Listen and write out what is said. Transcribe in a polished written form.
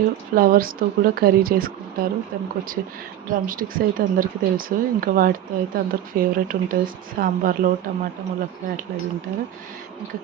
ఫ్లవర్స్తో కూడా కర్రీ చేసుకుంటారు. దానికి వచ్చి డ్రమ్ స్టిక్స్ అయితే అందరికీ తెలుసు. ఇంకా వాటితో అయితే అందరికి ఫేవరెట్ ఉంటుంది. సాంబార్లో టమాటా ములక్కాయ అట్లా తింటారు. ఇంకా.